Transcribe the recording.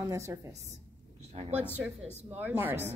On the surface? What Just hanging out. surface? Mars? Mars.